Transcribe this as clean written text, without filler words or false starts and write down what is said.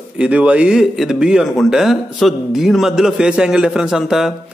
ఇది వై, ఇది బి అనుకుంటే, సో దీని మధ్యలో phase angle difference ఎంత?